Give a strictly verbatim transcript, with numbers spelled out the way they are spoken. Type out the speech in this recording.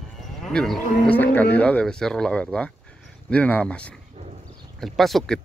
Miren esa calidad de becerro, la verdad. Miren nada más. El paso que